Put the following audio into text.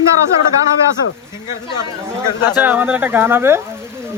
Singer আছে, একটা গান হবে, আসো। আচ্ছা, আমাদের একটা গান হবে।